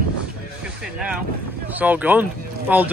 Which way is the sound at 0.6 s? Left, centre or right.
Centre.